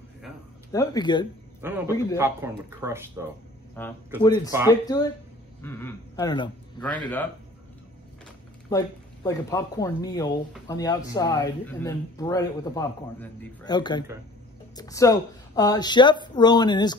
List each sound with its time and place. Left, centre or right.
0.7 s speech: centre
1.6 s a man's voice: centre
3.8 s speech: centre
4.5 s speech: centre
4.8 s speech: centre
8.6 s speech: centre